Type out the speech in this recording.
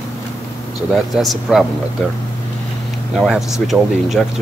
So that's the problem right there. Now I have to switch all the injectors.